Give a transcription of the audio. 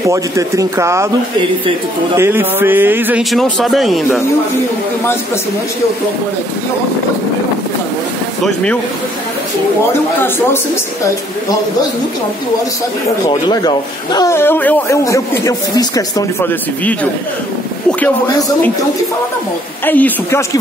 Pode ter trincado. Ele feito toda. Ele fez, a gente não sabe ainda. E o mais impressionante é que eu troco o óleo aqui, eu rodo 2.000 km agora. 2.000? O óleo Castrol semissintético. Eu rodo 2.000 km e o óleo sai perfeito. Cláudio, legal. Não, eu fiz questão de fazer esse vídeo porque eu... Mas eu não tenho o que falar da moto. É isso, porque eu acho que